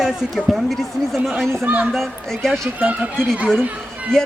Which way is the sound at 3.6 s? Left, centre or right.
Right.